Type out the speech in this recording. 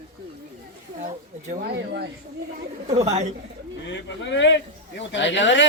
जेवण.